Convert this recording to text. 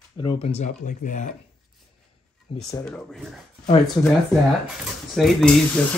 It opens up like that. Let me set it over here. All right, so that's that. Save these just